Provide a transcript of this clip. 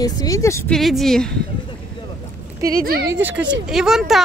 Есть, видишь, впереди? Впереди, видишь, качели? И вон там.